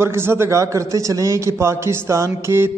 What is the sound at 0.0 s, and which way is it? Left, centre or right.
A man's voice, right.